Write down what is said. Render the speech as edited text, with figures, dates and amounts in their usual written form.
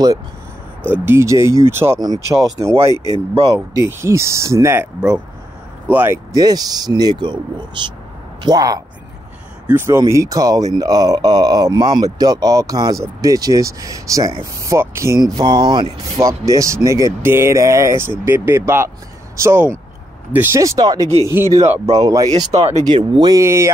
Clip of DJU talking to Charleston White, and bro, did he snap, bro? Like, this nigga was wild. You feel me? He calling Mama Duck all kinds of bitches, saying fuck King Von and fuck this nigga dead ass and bit bit bop. So the shit started to get heated up, bro. Like, it started to get way